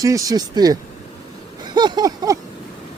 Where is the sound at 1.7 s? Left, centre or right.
Centre.